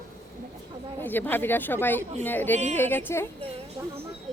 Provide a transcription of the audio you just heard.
এই যে ভাবিরা সবাই রেডি হয়ে গেছে।